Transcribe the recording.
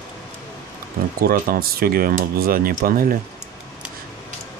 Аккуратно отстегиваем от задней панели.